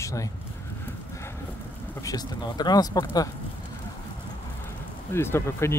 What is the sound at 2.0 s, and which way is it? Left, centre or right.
Speech, centre.